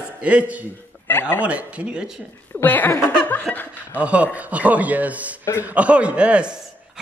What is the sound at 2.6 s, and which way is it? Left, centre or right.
Speech, left.